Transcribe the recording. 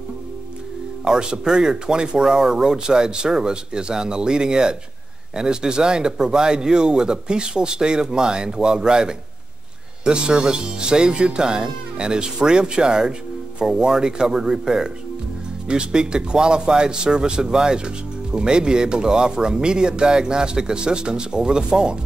Our superior 24-hour roadside service is on the leading edge and is designed to provide you with a peaceful state of mind while driving. This service saves you time and is free of charge for warranty-covered repairs. You speak to qualified service advisors who may be able to offer immediate diagnostic assistance over the phone.